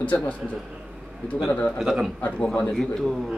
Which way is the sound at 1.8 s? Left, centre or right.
Centre.